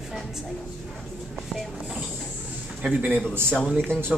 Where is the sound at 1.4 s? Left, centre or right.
Centre.